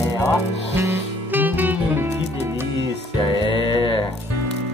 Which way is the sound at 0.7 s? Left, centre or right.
Right.